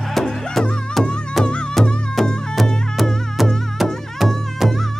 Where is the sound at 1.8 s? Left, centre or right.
Left.